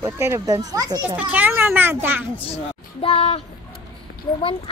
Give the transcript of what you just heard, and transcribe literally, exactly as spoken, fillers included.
What kind of dance is that? It's the cameraman dance. The the one.